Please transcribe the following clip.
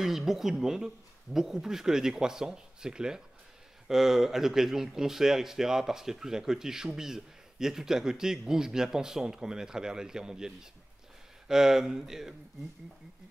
Réunit beaucoup de monde, beaucoup plus que la décroissance, c'est clair, à l'occasion de concerts, etc., parce qu'il y a tout un côté showbiz, il y a tout un côté gauche bien pensante quand même à travers l'altermondialisme.